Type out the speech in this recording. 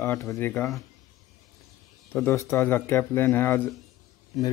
8 बजे का। तो दोस्तों आज का क्या प्लान है, आज मेरे।